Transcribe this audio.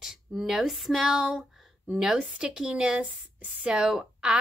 No smell, no stickiness. So